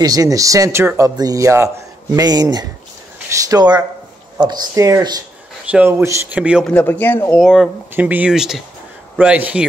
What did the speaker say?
Is in the center of the main store upstairs, so which can be opened up again or can be used right here.